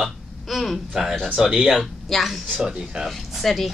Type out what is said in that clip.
อืม ตายแล้วสวัสดียัง ยัง สวัสดีครับ สวัสดี